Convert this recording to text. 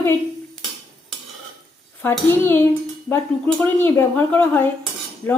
ফাটিয়ে নিয়ে বা টুকরো করে নিয়ে ব্যবহার করা হয়।